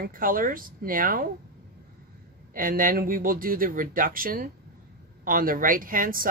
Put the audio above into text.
Colors now, and then we will do the reduction on the right hand side.